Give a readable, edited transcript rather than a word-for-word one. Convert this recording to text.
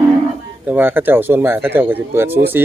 แต่ว่าเขาเจ้าส่วนมากเขาเจ้าก็จะเปิดสูสี